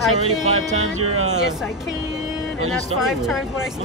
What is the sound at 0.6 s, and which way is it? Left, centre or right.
Music, right.